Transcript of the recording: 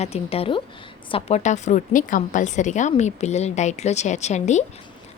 తింటారు. సపోటా ఫ్రూట్ని కంపల్సరిగా మీ పిల్లల డైట్లో చేర్చండి.